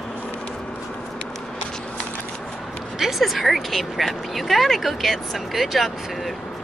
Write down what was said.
This is hurricane prep. You gotta go get some good junk food.